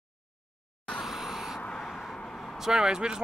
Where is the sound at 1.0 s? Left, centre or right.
Centre.